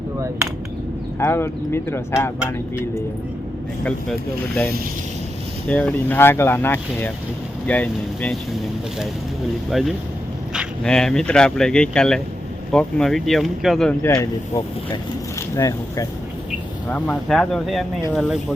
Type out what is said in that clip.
હાલો મિત્રો, ચા પાણી પી લઈએ. ને કલ્પે જો બધા એને શેવડીના આગલા નાખે આપણી ગાયને, ભેંસુને બધા ઓલી બાજુ. ને મિત્રો, આપણે ગઈકાલે પોકનો વિડીયો મૂક્યો હતો ને, જાય પોક હુકાય નહીં હુકાય. આમાં સાદો છે નહીં હવે લગભગ.